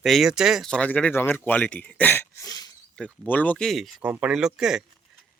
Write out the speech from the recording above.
তো এই হচ্ছে স্বরাজ গাড়ির রঙের কোয়ালিটি। তো বলবো কি কোম্পানির লোককে।